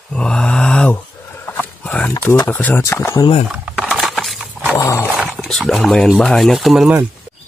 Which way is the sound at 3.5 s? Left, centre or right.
Centre.